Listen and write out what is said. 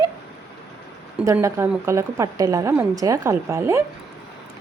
దొండకాయ ముక్కలకు పట్టేలాగా మంచిగా కలపాలి.